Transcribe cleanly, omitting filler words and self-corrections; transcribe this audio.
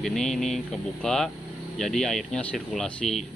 Ini kebuka, jadi airnya sirkulasi.